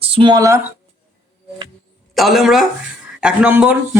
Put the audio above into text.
Small r। তাহলে আমরা 1 নম্বর।